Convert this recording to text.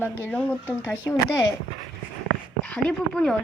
막 이런 것들은 다 쉬운데 다리 부분이.